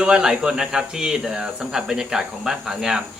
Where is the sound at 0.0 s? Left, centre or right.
Centre.